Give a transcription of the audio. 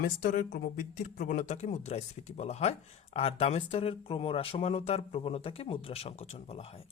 স্তরের ক্রমবৃদ্ধির প্রবণতাকে মুদ্রাস্ফীতি বলা হয়, আর দাম স্তরের ক্রমহ্রাসমানতার প্রবণতাকে মুদ্রা সংকোচন বলা হয়।